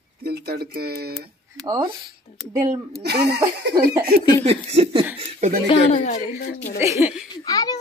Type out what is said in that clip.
तिल तड़के। और दिल दिन पता नहीं क्या।